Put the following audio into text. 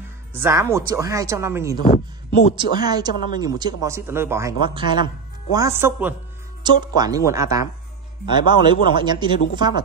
Giá 1.250.000 thôi. 1.250.000 một chiếc bao ship tận nơi, bảo hành của bác 25. Quá sốc luôn. Chốt quản lý nguồn A8. Đấy, bao lấy vui lòng hãy nhắn tin theo đúng cú pháp là.